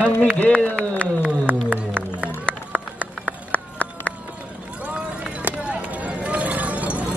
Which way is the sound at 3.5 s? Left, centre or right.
Left.